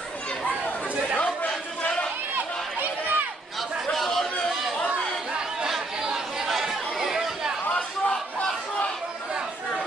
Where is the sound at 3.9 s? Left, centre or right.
Centre.